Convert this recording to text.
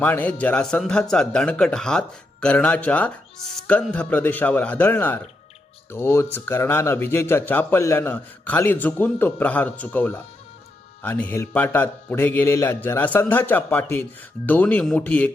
जरासंधाचा दणकट हात कर्णाच्या स्कंध प्रदेशावर आदळणार, तोच कर्णानं विजेच्या चापल्यानं खाली झुकून तो प्रहार चुकवला आणि हेलपाटात पुढे गेलेल्या जरासंधाच्या पाठीत दोन्ही मुठी.